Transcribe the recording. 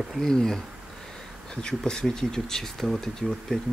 Отопление. Хочу посвятить вот чисто вот эти вот 5.